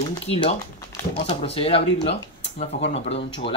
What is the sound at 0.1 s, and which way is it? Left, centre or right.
Speech, left.